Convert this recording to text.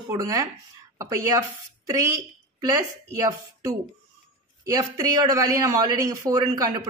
போடுங்க. அப்போ F3 plus F2. F3யோட value நம்ம ஆல்ரெடி இங்கே 4ன்னு கண்டுபிடிச்சோம்.